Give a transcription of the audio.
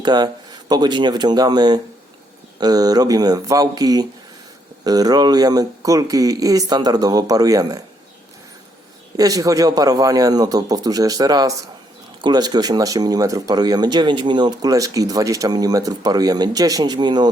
Po godzinie wyciągamy, robimy wałki, rolujemy kulki i standardowo parujemy. Jeśli chodzi o parowanie, no to powtórzę jeszcze raz. Kuleczki 18 mm parujemy 9 minut, kuleczki 20 mm parujemy 10 minut.